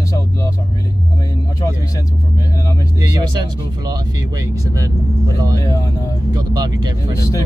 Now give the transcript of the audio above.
Sold the last one, really. I mean, I tried to be sensible for a bit, and then I missed it. Yeah, you were sensible for like a few weeks, and then we're like, yeah, I know. Got the bug again for an stupid.